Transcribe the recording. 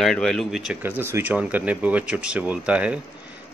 Night भाई लोग भी चेक करते, स्विच ऑन करने पे वो चुट से बोलता है।